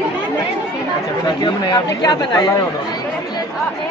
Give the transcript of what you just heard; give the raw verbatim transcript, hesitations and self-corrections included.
क्या बनाया? आपने क्या बनाया?